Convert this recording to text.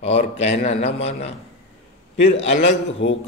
और कहना न माना। फिर अलग होकर।